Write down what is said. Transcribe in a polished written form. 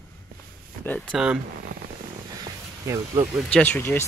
But yeah, look, we've just reduced